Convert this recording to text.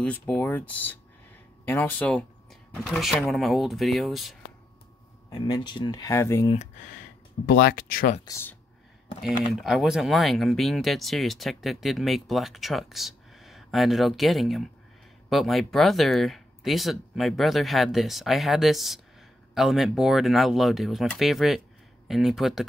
Boards. And also, I'm pretty sure in one of my old videos, I mentioned having black trucks. And I wasn't lying. I'm being dead serious. Tecdeck did make black trucks. I ended up getting them. But my brother, my brother had this. I had this element board and I loved it. It was my favorite. And he put the